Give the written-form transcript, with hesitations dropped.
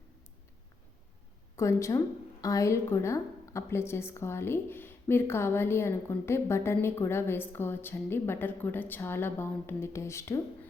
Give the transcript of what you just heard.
కొంచెం ఆయిల్ కూడా అప్లై చేసుకోవాలి. మీరు కావాలి అనుకుంటే బటర్ని కూడా వేసుకోవచ్చండి. బటర్ కూడా చాలా బాగుంటుంది టేస్ట్.